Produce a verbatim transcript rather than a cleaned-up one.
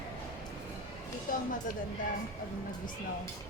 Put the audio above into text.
Ito ang magaganda pag nag-snow.